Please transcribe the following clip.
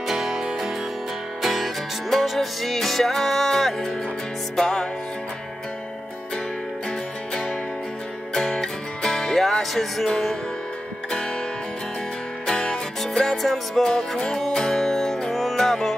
Czy możesz dzisiaj spać? Ja się znów przewracam z boku na bok.